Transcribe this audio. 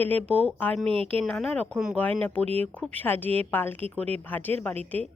ছেলে বউ আর মেয়েকে নানা রকম গয়না পরিয়ে খুব সাজিয়ে পালকি করে ভাজের বাড়িতে।